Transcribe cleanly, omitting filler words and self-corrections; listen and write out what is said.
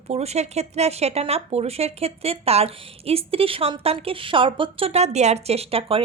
পুরুষের ক্ষেত্রে সেটা না, পুরুষের ক্ষেত্রে তার স্ত্রী সন্তানকে সর্বোচ্চটা দেওয়ার চেষ্টা করে।